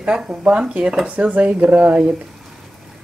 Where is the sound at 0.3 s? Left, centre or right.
Right.